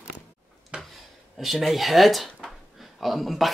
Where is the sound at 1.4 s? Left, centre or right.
Centre.